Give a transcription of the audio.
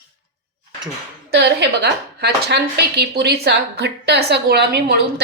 तर हे बघा, हा छानपैकी पुरीचा घट्ट असा गोळा मी मळून.